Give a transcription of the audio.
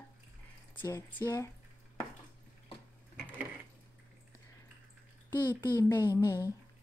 姐姐，弟弟妹妹。